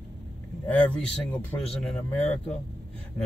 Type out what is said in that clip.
In every single prison in America. And